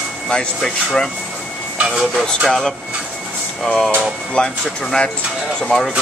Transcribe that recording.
Nice big shrimp and a little bit of scallop, lime citronette, some arugula.